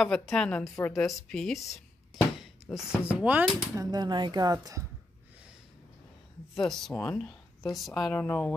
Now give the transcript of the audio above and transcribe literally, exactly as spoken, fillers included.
I have a tenon for this piece. This is one, and then I got this one. This, I don't know.